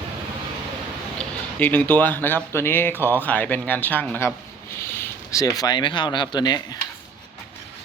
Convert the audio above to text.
อีกหนึ่งตัวนะครับ ตัวนี้ขอขายเป็นงานช่างนะครับ เสียบไฟไม่เข้านะครับ ตัวนี้